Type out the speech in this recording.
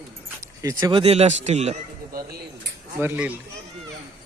ಈಚೆ ಬದಿಯಲ್ಲಿ ಅಷ್ಟಿಲ್ಲ, ಬರಲಿಲ್ಲ.